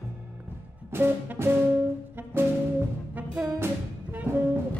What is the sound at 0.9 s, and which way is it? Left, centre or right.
Music, right.